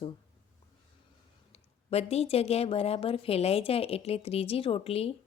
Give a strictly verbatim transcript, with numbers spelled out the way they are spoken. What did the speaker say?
બધી જગ્યાએ બરાબર ફેલાઈ જાય એટલે ત્રીજી રોટલી.